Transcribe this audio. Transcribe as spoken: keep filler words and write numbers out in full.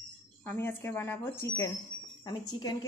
আমি আজকে বানাবো চিকেন। আমি চিকেনকে।